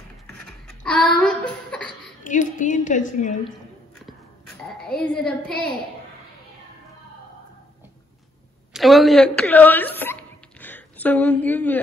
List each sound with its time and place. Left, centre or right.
0.3 s a sound: centre
2.2 s a woman's voice: left
4.8 s a woman's voice: centre
8.7 s a woman's voice: centre